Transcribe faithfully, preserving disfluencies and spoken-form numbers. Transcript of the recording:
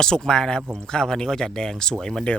สุกมานะครับผมข้าวพันธุ์นี้ก็จะแดงสวยเหมือนเดิม